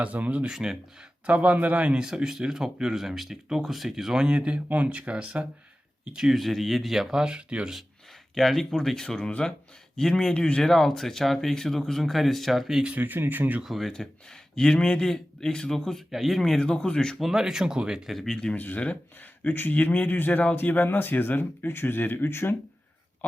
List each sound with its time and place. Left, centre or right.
0.0 s speech: right
0.5 s speech: centre
1.3 s speech: right
2.0 s speech: centre
4.4 s speech: right
6.1 s speech: centre
8.4 s speech: centre
12.8 s speech: right
13.7 s speech: centre
13.9 s speech: centre
16.1 s speech: centre
16.4 s speech: centre
17.2 s speech: centre
18.5 s speech: left